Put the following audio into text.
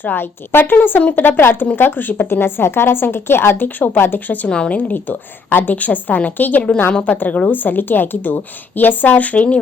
ಆಯ್ಕೆ. ಪಟ್ಟಣ ಸಮೀಪದ ಪ್ರಾಥಮಿಕ ಕೃಷಿ ಪತ್ತಿನ ಸಹಕಾರ ಸಂಘಕ್ಕೆ ಅಧ್ಯಕ್ಷ, ಉಪಾಧ್ಯಕ್ಷ ಚುನಾವಣೆ ನಡೆಯಿತು. ಅಧ್ಯಕ್ಷ ಸ್ಥಾನಕ್ಕೆ ಎರಡು ನಾಮಪತ್ರಗಳು ಸಲ್ಲಿಕೆಯಾಗಿದ್ದು, ಎಸ್ಆರ್.